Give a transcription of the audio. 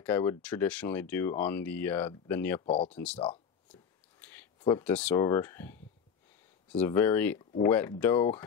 I would traditionally do on the Neapolitan style. Flip this over. This is a very wet dough.